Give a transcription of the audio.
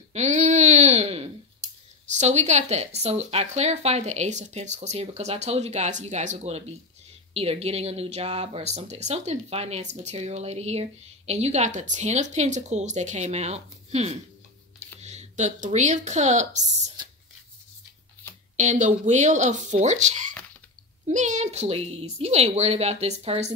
So we got that. So I clarified the Ace of Pentacles here because I told you guys, you guys are going to be either getting a new job or something finance material related here. And you got the Ten of Pentacles that came out. The Three of Cups and the Wheel of Fortune. Man, please. You ain't worried about this person.